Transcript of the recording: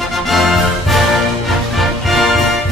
(no speech)